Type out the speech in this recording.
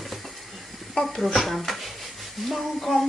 Oprószam mąką.